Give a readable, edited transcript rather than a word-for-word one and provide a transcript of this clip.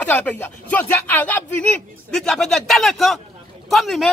Atravè peyi a. Jodi a, Arab vini, li trape de delenkan kòm li menm.